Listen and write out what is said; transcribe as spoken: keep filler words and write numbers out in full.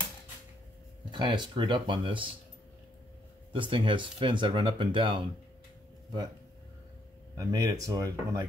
I kind of screwed up on this. This thing has fins that run up and down, but I made it so I, when I